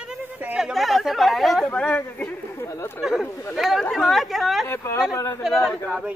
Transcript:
Sí, yo me pasé para este, parece que... Para el otro grupo. La última vez, quiero ver. Para el otro lado.